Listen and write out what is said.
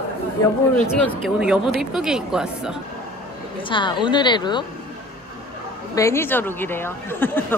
여보를 찍어줄게. 오늘 여보도 이쁘게 입고 왔어. 자, 오늘의 룩. 매니저 룩이래요.